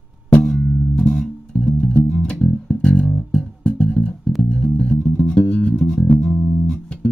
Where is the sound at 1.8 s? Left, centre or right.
Centre.